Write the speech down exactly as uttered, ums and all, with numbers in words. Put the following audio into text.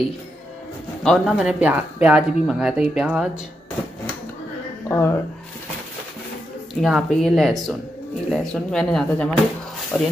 और ना मैंने प्या, प्याज भी मंगाया था, ये प्याज और यहाँ पे ये लहसुन, ये लहसुन मैंने ज़्यादा जमा दिया। और ये।